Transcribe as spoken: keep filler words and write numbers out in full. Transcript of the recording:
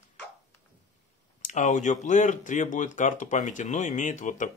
Аудиоплеер требует карту памяти, но имеет вот такой.